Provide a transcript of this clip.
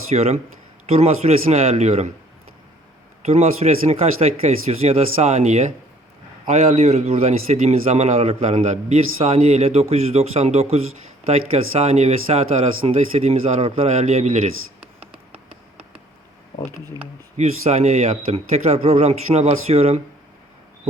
Basıyorum. Durma süresini ayarlıyorum. Durma süresini kaç dakika istiyorsun ya da saniye. Ayarlıyoruz buradan istediğimiz zaman aralıklarında. 1 saniye ile 999 dakika, saniye ve saat arasında istediğimiz aralıklar ayarlayabiliriz. 650 olsun. 100 saniye yaptım. Tekrar program tuşuna basıyorum.